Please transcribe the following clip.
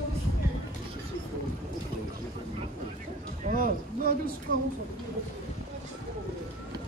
لا جلس.